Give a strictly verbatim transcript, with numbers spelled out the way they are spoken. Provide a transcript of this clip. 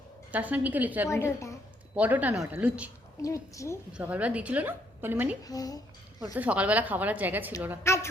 তার সঙ্গে কী খেলি সয়াবিন? পরোটা। পরোটা না, ওটা লুচি। লুচি। সকালবেলা দিয়েছিল না কলিমানি? হ্যাঁ। ওর তো সকালবেলা খাবারের জায়গা ছিল না। আর।